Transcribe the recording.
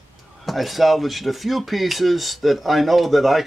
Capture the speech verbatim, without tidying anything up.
I salvaged a few pieces that I know that I